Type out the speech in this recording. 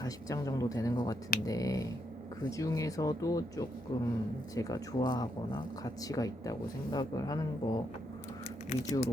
40장 정도 되는 것 같은데 그 중에서도 조금 제가 좋아하거나 가치가 있다고 생각을 하는 거 위주로.